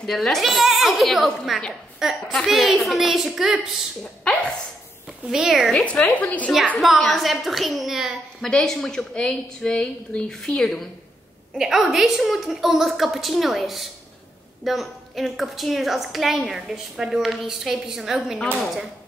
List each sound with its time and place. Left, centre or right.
0.0 s a woman's voice: centre
4.0 s speech: centre
5.2 s a woman's voice: centre
5.7 s a woman's voice: centre
6.8 s a woman's voice: centre
8.4 s a woman's voice: centre
11.5 s a woman's voice: centre